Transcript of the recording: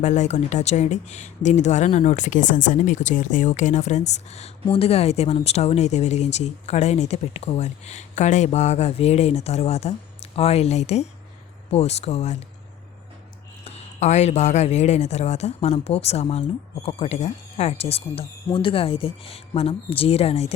Bell ఐకాన్ని touch చేయండి. దీని ద్వారా నా నోటిఫికేషన్స్ అన్ని మీకు చేరుతాయి. ఓకేనా ఫ్రెండ్స్? ముందుగా అయితే మనం స్టవ్ని అయితే వెలిగించి కడాయిని అయితే పెట్టుకోవాలి. కడాయి బాగా వేడైన తర్వాత ఆయిల్ని అయితే పోసుకోవాలి. ఆయిల్ బాగా వేడైన తర్వాత మనం పోపు సామాన్లు ఒక్కొక్కటిగా యాడ్ చేసుకుందాం. ముందుగా అయితే మనం జీరానైతే